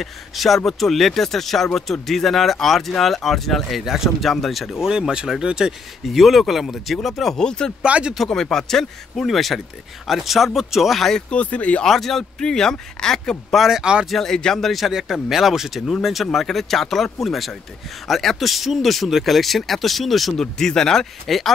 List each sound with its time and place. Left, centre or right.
0.0 s speech: centre
4.2 s speech: centre
5.4 s speech: right
5.7 s speech: centre
7.3 s speech: centre
7.8 s speech: right
8.3 s speech: centre
11.2 s speech: left
11.8 s speech: centre
13.6 s speech: centre
14.1 s speech: centre
14.9 s speech: centre
20.3 s speech: centre